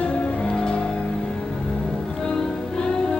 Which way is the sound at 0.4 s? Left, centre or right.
Centre.